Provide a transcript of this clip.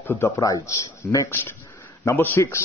The prize. Next, number 6.